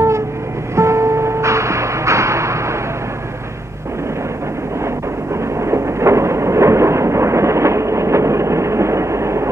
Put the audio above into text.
(no speech)